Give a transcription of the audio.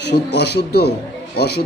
অশুদ্ধ। অশুদ্ধ।